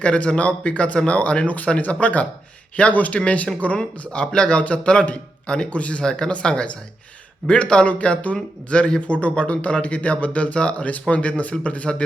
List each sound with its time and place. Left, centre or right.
0.0 s speech: left
1.5 s speech: left
6.1 s speech: centre